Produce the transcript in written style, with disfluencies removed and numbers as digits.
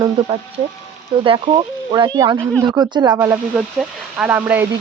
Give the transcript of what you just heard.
আনন্দ পাচ্ছে। তো দেখো ওরা কি আনন্দ করছে, লাফালাফি করছে, আর আমরা এদিকে।